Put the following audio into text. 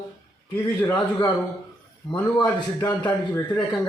PVG రాజు గారు మనువాది సిద్ధాంతానికి వ్యతిరేకంగా.